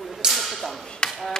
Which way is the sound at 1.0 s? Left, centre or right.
Left.